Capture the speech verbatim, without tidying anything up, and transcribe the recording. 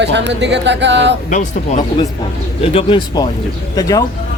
সামনের দিকে তাকাও। ব্যবস্থা পাওয়া যায়, ডকুমেন্টস পাওয়া যায়। ডকুমেন্টস পাওয়া যায়। তা যাও।